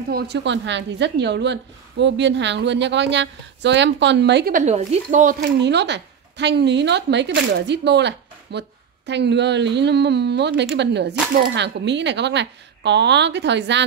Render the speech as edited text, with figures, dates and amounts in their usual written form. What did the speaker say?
Thôi chứ còn hàng thì rất nhiều luôn, vô biên hàng luôn nha các bác nhá. Rồi em còn mấy cái bật lửa Zippo thanh lý nốt này, thanh lý nốt mấy cái bật lửa Zippo này, một thanh lý nốt mấy cái bật lửa Zippo hàng của Mỹ này các bác này, có cái thời gian.